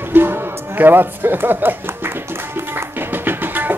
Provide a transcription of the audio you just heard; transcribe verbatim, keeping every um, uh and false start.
क्या बात।